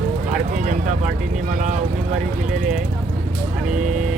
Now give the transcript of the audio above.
भारतीय जनता पार्टीने मला उमेदवारी दिलेली आहे आणि.